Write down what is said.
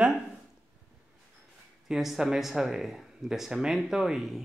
Tiene esta mesa de cemento y